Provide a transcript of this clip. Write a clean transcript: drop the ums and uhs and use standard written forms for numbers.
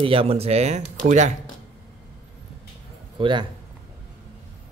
Thì giờ mình sẽ khui ra. Khui ra.